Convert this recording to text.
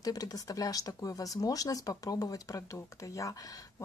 Ты предоставляешь такую возможность попробовать продукты. Я